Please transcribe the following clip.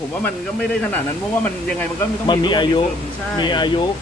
ผมว่ามันก็ไม่ได้ขนาดนั้นเพราะว่ามันยังไงมันก็ต้อง มันมีอายุ ใช่ มีอายุ